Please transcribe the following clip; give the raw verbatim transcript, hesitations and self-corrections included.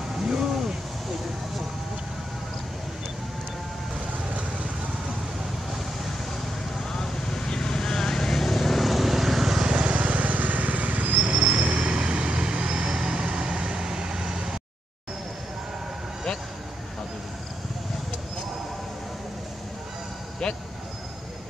Chết.